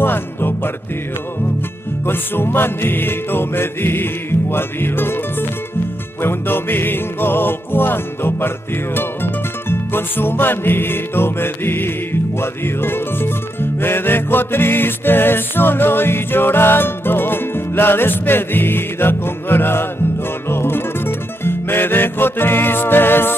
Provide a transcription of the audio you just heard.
Cuando partió, con su manito me dijo adiós. Fue un domingo cuando partió, con su manito me dijo adiós. Me dejó triste, solo y llorando, la despedida con gran dolor. Me dejó triste.